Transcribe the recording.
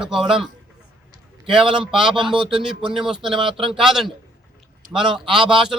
అనుకోవడం కేవలం పాపం పోతుంది పుణ్యం వస్తుంది మాత్రం కాదండి. మనం ఆ భాషలో.